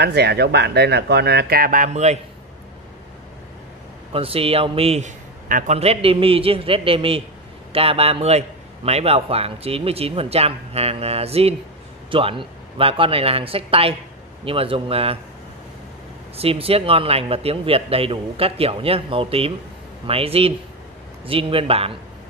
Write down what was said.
Bán rẻ cho bạn đây là con K30, con Xiaomi, con Redmi chứ, Redmi K30, máy vào khoảng 99%, hàng zin chuẩn, và con này là hàng xách tay nhưng mà dùng sim siếc ngon lành và tiếng Việt đầy đủ các kiểu nhé, màu tím, máy zin, zin nguyên bản.